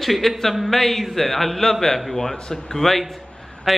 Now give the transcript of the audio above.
It's amazing. I love it, everyone. It's a great...